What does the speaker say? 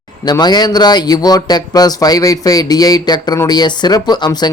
இந்த Mahindra யுவோ tech plus 585 DI டிராக்டரினுடைய சிறப்பு அம்சங்கள்.